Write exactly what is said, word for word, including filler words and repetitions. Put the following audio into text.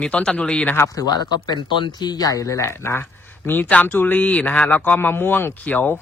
มีต้นจามจุรีนะครับ ถือว่าก็เป็นต้นที่ใหญ่เลยแหละนะ มีจามจุรีนะฮะแล้วก็มะม่วงเขียว